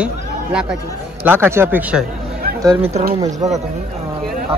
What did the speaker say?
लाखाची. लाखाची अपेक्षा आहे. तर मित्रांनो, म्हैस बघा तुम्ही.